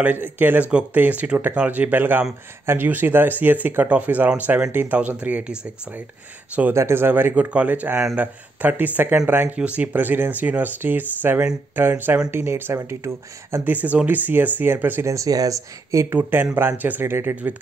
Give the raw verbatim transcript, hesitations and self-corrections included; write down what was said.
K L S Gogte Institute of Technology, Belgaum, and you see the C S C cutoff is around seventeen thousand three hundred eighty-six, right? So that is a very good college. And thirty-second rank, you see Presidency University, seven, seventeen eight seventy-two, and this is only C S C, and Presidency has eight to ten branches related with